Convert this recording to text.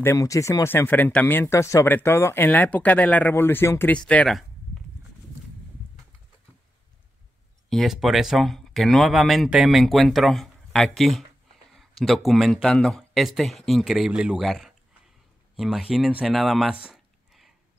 De muchísimos enfrentamientos, sobre todo en la época de la Revolución Cristera. Y es por eso que nuevamente me encuentro aquí documentando este increíble lugar. Imagínense nada más.